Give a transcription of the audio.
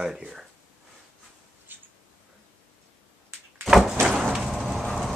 Here.